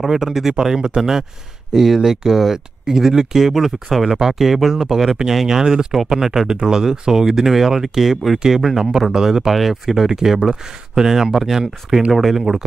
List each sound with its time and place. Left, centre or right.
0.0 s speech: centre